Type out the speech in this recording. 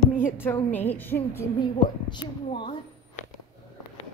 Me a donation, give me what you want.